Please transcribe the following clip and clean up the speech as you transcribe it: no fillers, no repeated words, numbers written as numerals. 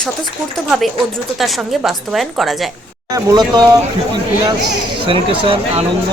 স্বতঃস্ফূর্তভাবে ও দ্রুততার সঙ্গে বাস্তবায়ন করা যায়। মূলত 15 ফিনান্স, স্যানিটেশন, আনন্দ।